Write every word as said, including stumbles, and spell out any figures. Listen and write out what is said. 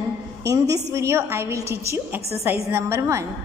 In this video I will teach you exercise number one.